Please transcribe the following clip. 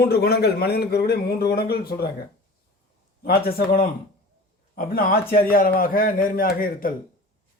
மூன்று குணங்கள், மனிதனுக்கு இருக்கக்கூடிய மூன்று குணங்கள் சொல்கிறாங்க. ராட்சச குணம் அப்படின்னா ஆட்சி அதிகாரமாக நேர்மையாக இருத்தல்.